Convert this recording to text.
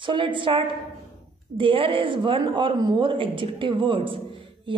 So let's start. There is one or more adjective words.